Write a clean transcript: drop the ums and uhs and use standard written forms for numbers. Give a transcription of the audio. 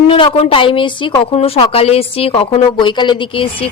বিভিন্ন রকম টাইমে এসেছি, কখনো সকালে এসেছি, কখনো বৈকালের দিকে এসেছি।